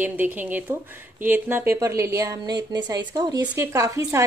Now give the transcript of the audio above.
देखेंगे तो ये इतना पेपर ले लिया हमने, इतने साइज का, और इसके काफ़ी सारे।